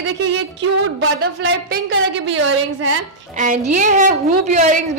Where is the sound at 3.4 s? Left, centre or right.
Right.